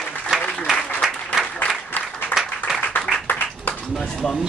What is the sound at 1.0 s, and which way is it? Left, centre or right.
Applause, centre.